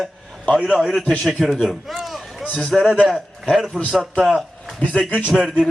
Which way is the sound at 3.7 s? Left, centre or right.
Left.